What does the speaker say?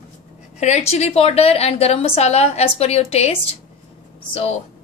Red chili powder and garam masala as per your taste. So